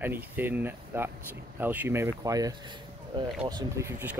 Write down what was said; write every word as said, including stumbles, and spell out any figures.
Anything that else you may require, uh, or simply if you've just got